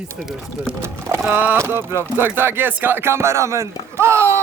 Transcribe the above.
Z tego jest A, dobra, tak jest, kameraman.